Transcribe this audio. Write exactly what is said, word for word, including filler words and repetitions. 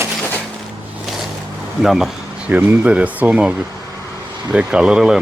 ഇതാണ്ട, എന്ത് രസവും നോക്ക്. ഇതേ കളറുകൾ.